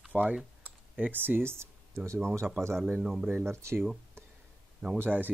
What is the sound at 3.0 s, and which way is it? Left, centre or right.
Speech, centre.